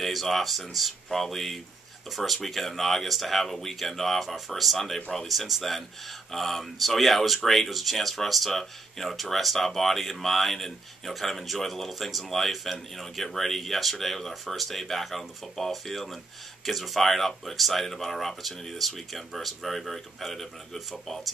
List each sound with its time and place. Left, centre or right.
0.0 s speech: centre